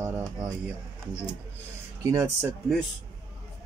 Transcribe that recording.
ها هي موجودة. كاين هاد 7 Plus.